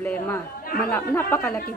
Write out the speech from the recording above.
Problema. Napakalaki.